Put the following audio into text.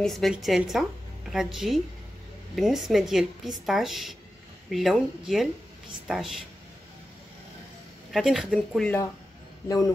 بالنسبة للثالثه غتجي بالنسمه ديال pistache، باللون ديال pistache. غادي نخدم كل لون.